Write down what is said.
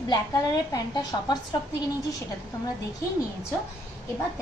Black কালারের প্যান্টটা shoppers stop থেকে নিয়েছি, সেটা তো তোমরা দেখেই নিয়েছো। এবার।